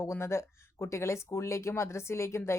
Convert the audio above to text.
പോകുന്നത്. കുട്ടികളെ സ്കൂളിലേക്കും മദ്രസയിലേക്കും.